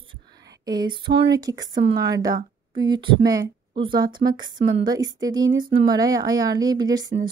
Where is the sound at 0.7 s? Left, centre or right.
Centre.